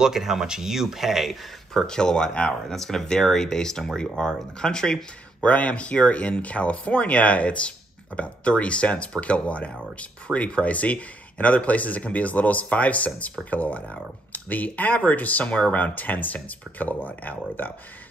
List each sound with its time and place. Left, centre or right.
0.0 s speech: centre
1.7 s speech: centre
5.4 s speech: left